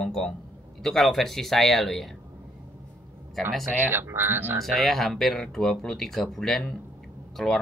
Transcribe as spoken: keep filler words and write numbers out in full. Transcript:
Hong Kong. Itu kalau versi saya loh ya. Karena saya Oke, siap, Mas Andra. mm, saya hampir dua puluh tiga bulan keluar.